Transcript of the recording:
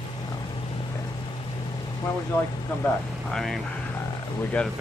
Oh, okay. When would you like to come back? I mean, we got to.